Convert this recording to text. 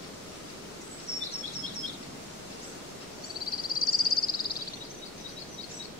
(no speech)